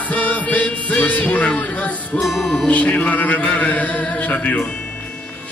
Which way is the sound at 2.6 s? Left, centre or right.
Left.